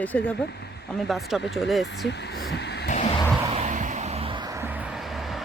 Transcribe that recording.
এসে যাবে। আমি বাস স্টপে চলে এসেছি।